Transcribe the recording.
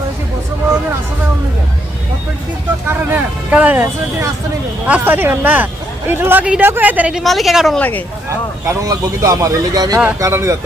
আস্থা নেবেন না, এটা লাগে, এটাও কয়ে দেন, এটি মালিকের কারণ লাগে। কারণ লাগবো কিন্তু আমার এলাকা আমি কাটানি।